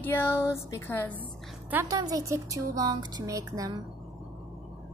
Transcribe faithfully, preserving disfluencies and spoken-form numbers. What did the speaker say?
Videos because sometimes they take too long to make them.